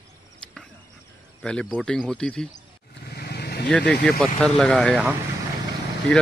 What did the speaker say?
पहले बोटिंग होती थी। ये देखिए पत्थर लगा है यहाँ।